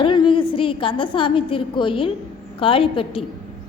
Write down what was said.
அருள்மிகு ஸ்ரீ கந்தசாமி திருக்கோயில், காளிப்பட்டி.